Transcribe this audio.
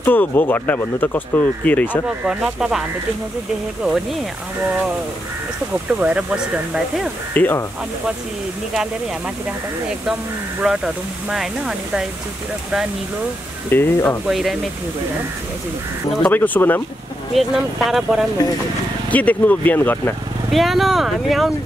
कस्तो भयो घटना भन्नु त, कस्तो के रहेछ? अब घटना त अब हामीले देख्न चाहिँ देखेको हो नि, अब यस्तो घोप्टो भएर बसिरहनु भएको थियो। ए अँ। अनि पछि निकालेर यहाँ माथि राख्दा चाहिँ एकदम ब्लडहरूमा होइन, अनि यता जिउतिर पुरा निलो। ए अँ। गहिराइमै थियो। तपाईँको शुभ नाम? मेरो नाम तारा बराम हो। के देख्नुभयो बिहान घटना? बिहान हामी आउनु।